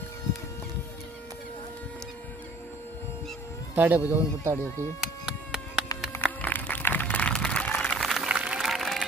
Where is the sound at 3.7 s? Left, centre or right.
Right.